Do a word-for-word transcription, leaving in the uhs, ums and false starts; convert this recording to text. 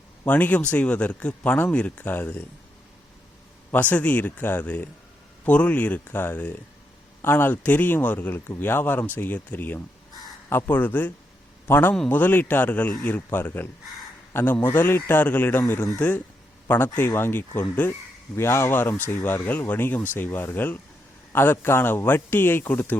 வணிகம் செய்வதற்கு பணம் இருக்காது, வசதி இருக்காது, பொருள் இருக்காது. ஆனால் தெரியும், அவர்களுக்கு வியாபாரம் செய்ய தெரியும். அப்பொழுது பணம் முதலீட்டார்கள் இருப்பார்கள். அந்த முதலீட்டார்களிடமிருந்து பணத்தை வாங்கி கொண்டு வியாபாரம் செய்வார்கள், வணிகம் செய்வார்கள். அதற்கான வட்டியை கொடுத்து.